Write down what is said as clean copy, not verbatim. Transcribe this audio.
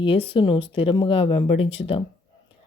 యేసును స్థిరముగా వెంబడించుదాం.